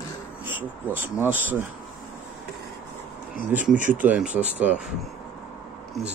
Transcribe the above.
Кусок пластмассы. Здесь мы читаем состав.